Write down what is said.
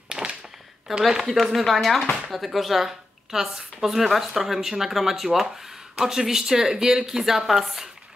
Tabletki do zmywania, dlatego że czas pozmywać, trochę mi się nagromadziło. Oczywiście wielki zapas.